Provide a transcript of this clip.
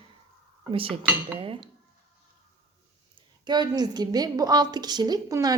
Bu şekilde. Gördüğünüz gibi bu 6 kişilik. Bunlar.